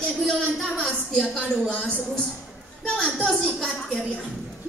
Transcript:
Kuin jollain Tavastia kadulla asuus. Me ollaan tosi katkeria.